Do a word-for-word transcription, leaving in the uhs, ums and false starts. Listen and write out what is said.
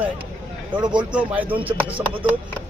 एवढं बोलतो, माझे दोन शब्द संपवतो.